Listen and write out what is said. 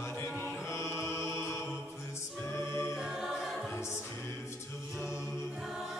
In helpless babe, this gift of love.